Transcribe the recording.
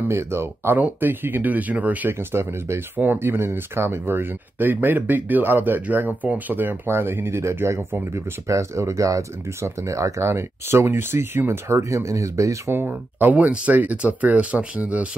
Admit though, I don't think he can do this universe shaking stuff in his base form, even in his comic version. They made a big deal out of that dragon form, so they're implying that he needed that dragon form to be able to surpass the Elder Gods and do something that iconic. So when you see humans hurt him in his base form, I wouldn't say it's a fair assumption to assume